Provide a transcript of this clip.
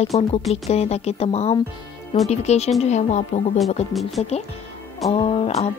Icon को click करें ताकि तमाम नोटिफिकेशन जो है वो आप लोगों को बर वक्त मिल सके। और आप।